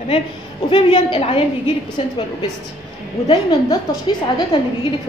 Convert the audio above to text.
تمام. Ovarian العيان بيجي لك ب central obesity، ودايما ده التشخيص عادة اللي بيجي لك.